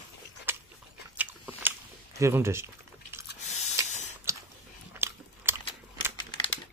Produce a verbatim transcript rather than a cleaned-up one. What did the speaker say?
কিরকম টেস্ট?